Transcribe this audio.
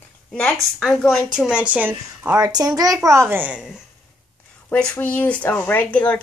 Next, I'm going to mention our Tim Drake Robin, which we used a regular